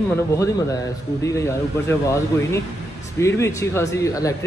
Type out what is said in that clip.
मैंने बहुत ही मज़ा आया स्कूटी का यार, ऊपर से आवाज़ कोई नहीं, स्पीड भी अच्छी खासी, इलेक्ट्रिक।